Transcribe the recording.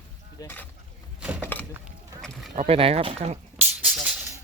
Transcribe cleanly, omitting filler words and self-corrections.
เอาไปไหนครับช่าง